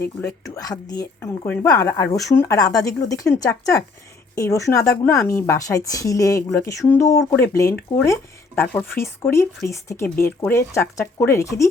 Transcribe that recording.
এগুলো একটু হাত দিয়ে এমন করে নেবো। আর আর রসুন আর আদা যেগুলো দেখলেন চাক চাক, এই রসুন আদাগুলো আমি বাসায় ছিলে এগুলোকে সুন্দর করে ব্লেন্ড করে তারপর ফ্রিজ করি, ফ্রিজ থেকে বের করে চাক চাক করে রেখে দিই।